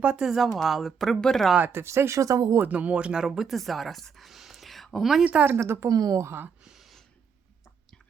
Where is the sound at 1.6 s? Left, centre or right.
Right.